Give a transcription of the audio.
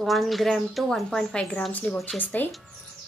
1 gram to 1.5 గ్రామ్స్లో ఇవి వచ్చేస్తాయి.